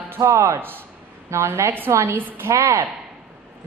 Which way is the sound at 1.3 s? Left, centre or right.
Right.